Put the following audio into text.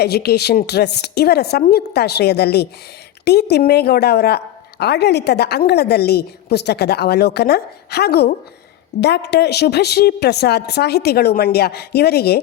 Education trust ಇವರ ಸಂಯುಕ್ತಾಶ್ರಯದಲ್ಲಿ T Thimmegowda ಅವರ ಆಡಳಿತದ ಅಂಗಳದಲ್ಲಿ ಪುಸ್ತಕದ ಅವಲೋಕನ ಹಾಗೂ ಡಾಕ್ಟರ್ ಶುಭಶ್ರೀ ಪ್ರಸಾದ್ ಸಾಹಿತಿಗಳು ಮಂಡ್ಯ ಇವರಿಗೆ.